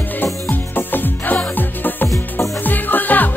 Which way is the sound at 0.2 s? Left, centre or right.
Left.